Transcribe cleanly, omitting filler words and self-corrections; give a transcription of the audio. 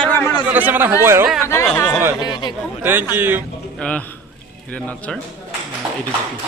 আছে মানে হ'বই আৰু। Thank you. Hiren Nath sir, ADGP.